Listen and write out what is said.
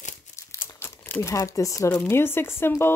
We have this little music symbol.